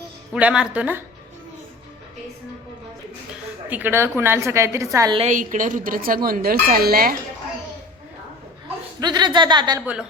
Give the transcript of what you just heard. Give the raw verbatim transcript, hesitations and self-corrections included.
उड्या मारतो ना. तिकडं कुणालचं काहीतरी चाललंय, इकडं रुद्रचा गोंधळ चाललाय. रुद्र, जा दादाला बोलो.